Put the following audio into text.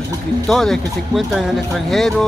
Suscriptores que se encuentran en el extranjero.